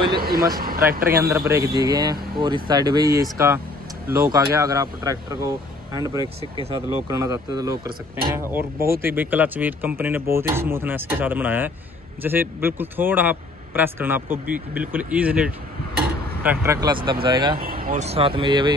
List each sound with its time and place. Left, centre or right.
0.2 s speech: right
1.3 s speech: centre
17.6 s speech: right